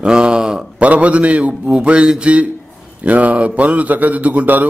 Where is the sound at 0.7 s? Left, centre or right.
Right.